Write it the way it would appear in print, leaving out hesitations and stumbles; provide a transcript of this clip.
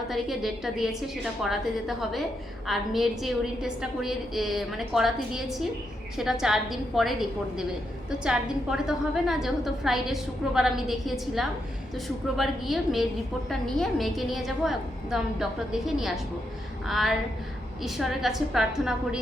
তারিখে ডেটটা দিয়েছে, সেটা করাতে যেতে হবে। আর মেয়ের যে ইউরিন টেস্টটা করিয়ে মানে করাতে দিয়েছি, সেটা 4 দিন পরে রিপোর্ট দেবে। তো 4 দিন পরে তো হবে না, যেহেতু ফ্রাইডে শুক্রবার আমি দেখিয়েছিলাম, তো শুক্রবার গিয়ে মেয়ের রিপোর্টটা নিয়ে মেয়েকে নিয়ে যাব, একদম ডক্টর দেখে নিয়ে আসবো। আর ঈশ্বরের কাছে প্রার্থনা করি।